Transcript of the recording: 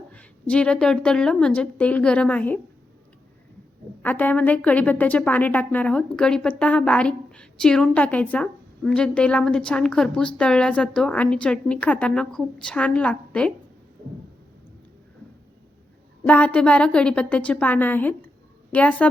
जिरं तडतडलं म्हणजे तेल गरम आहे. आता यामध्ये कढीपत्त्याचे पाने टाकणार आहोत. कढीपत्ता हा बारीक चिरून टाकायचा, म्हणजे तेलामध्ये छान खरपूस तळला जातो आणि चटणी खाताना खूप छान लागते. 10 ते 12 कढीपत्त्याचे पानं आहेत. गॅस हा